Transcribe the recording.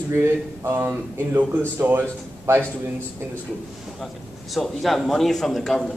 Distributed in local stores by students in the school. Okay. So you got money from the government.